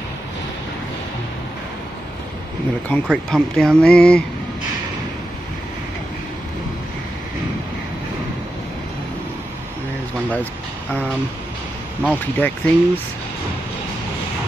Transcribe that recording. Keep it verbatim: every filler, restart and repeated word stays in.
Got a concrete pump down there. There's one of those um, multi-deck things.